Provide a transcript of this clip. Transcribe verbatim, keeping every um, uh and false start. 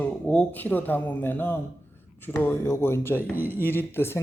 오 킬로그램 담으면은 주로 요거 이제 이 리터.